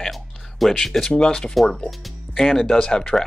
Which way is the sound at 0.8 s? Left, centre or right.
Centre.